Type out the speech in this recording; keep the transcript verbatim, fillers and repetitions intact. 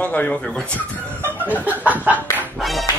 かりますよ、これちょっと。